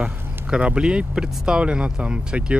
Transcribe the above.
кораблей представлено, там всякие